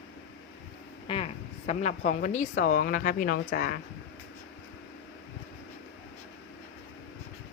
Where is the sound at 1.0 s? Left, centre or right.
Left.